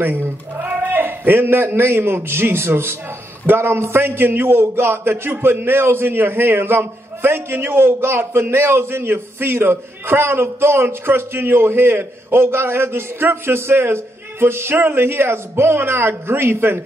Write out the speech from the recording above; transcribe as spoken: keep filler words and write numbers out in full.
Name. In that name of Jesus. God, I'm thanking you, oh God, that you put nails in your hands. I'm thanking you, oh God, for nails in your feet, a crown of thorns crushed in your head. Oh God, as the scripture says, for surely he has borne our grief and